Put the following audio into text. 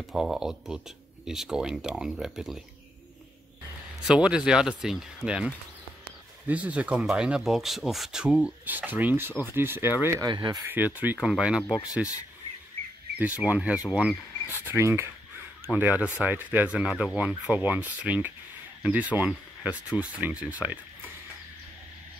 Power output is going down rapidly. So what is the other thing then? This is a combiner box of two strings of this array. I have here three combiner boxes. This one has one string. On the other side there's another one for one string, and this one has two strings inside.